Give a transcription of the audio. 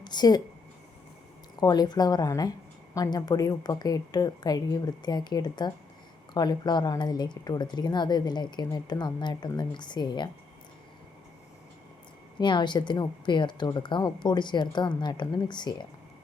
കുറച്ച് കോളിഫ്ലവറാണ്, മഞ്ഞൾപ്പൊടി ഉപ്പൊക്കെ ഇട്ട് കഴുകി വൃത്തിയാക്കിയെടുത്ത കോളിഫ്ലവറാണ് ഇതിലേക്ക് ഇട്ട് കൊടുത്തിരിക്കുന്നത്. അത് ഇതിലേക്ക് ഇട്ട് നന്നായിട്ടൊന്ന് മിക്സ് ചെയ്യാം. ഇനി ആവശ്യത്തിന് ഉപ്പ് ചേർത്ത് കൊടുക്കാം. ഉപ്പ് കൂടി ചേർത്ത് നന്നായിട്ടൊന്ന് മിക്സ് ചെയ്യാം.